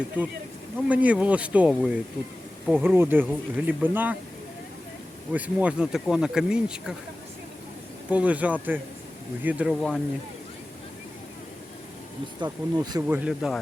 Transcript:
Тут, ну, мені влаштовує, тут по груди глибина. Ось можна тако на камінчиках полежати в гідрованні. Ось так воно все виглядає.